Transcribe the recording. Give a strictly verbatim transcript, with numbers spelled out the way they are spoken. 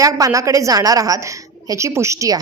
पानाकडे जाणार आहात ह्याची पुष्टी आहे.